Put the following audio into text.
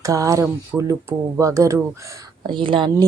కారం, పులుపు, వగరు ఇలా అన్నీ.